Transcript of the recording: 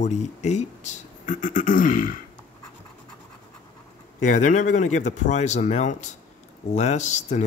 48. Yeah, they're never going to give the prize amount less than the